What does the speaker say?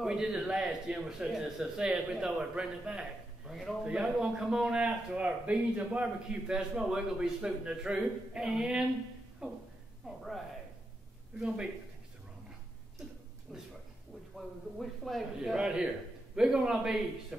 We did it last year, it was such a success, we thought we'd bring it back. Bring it on back. So y'all gonna come on out to our Beans and Barbecue Festival. We're gonna be saluting the troops and, oh, All right. We're gonna be, I think it's the wrong one. This way. Which way we go? Which flag we got? Yeah, right here. We're gonna be